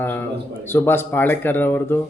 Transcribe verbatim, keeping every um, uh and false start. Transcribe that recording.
ಸುಭಾಷ್ ಪಾಳೇಕರ್ ಅವ್ರದ್ದು.